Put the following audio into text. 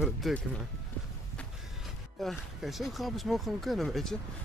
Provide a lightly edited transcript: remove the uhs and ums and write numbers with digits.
Dikke maar. Ja, kijk, zo'n grapjes mogen gewoon kunnen, weet je.